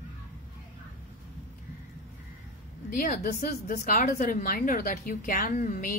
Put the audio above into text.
Yeah, this card is a reminder that you can make